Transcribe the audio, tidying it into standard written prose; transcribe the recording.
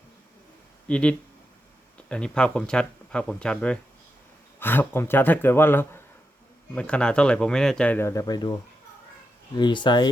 Edit อันนี้ภาพคมชัด ภาพคมชัดด้วย ภาพคมชัดถ้าเกิดว่าเรา มันขนาดเท่าไหร่ผมไม่แน่ใจเดี๋ยวไปดู Resize.